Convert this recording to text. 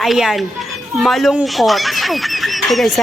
Ayan, malungkot. Okay guys.